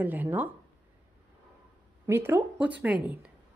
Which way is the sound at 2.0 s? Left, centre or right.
Centre.